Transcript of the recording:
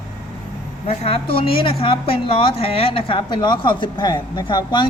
นะครับตัวนี้นะครับเป็นล้อแท้นะครับเป็นล้อขอบ 18 นะครับกว้าง